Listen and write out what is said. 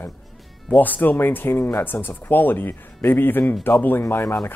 While still maintaining that sense of quality, maybe even doubling my amount of